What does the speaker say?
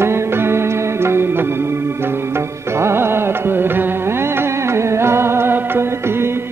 मेरी मंजिल आप हैं, आपकी।